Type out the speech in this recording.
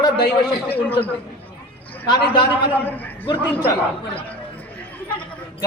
దైవశక్తి ఉంటుంది, కానీ దాన్ని మనం గుర్తించాలి.